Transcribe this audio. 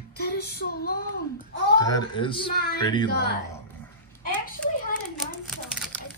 That is so long. Oh, That is pretty long. I actually had a 9 cell.